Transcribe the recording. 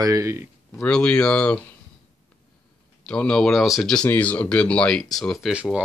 I really don't know what else. It just needs a good light so the fish will